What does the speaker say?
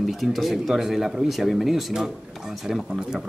Distintos sectores de la provincia, bienvenidos, si no avanzaremos con nuestra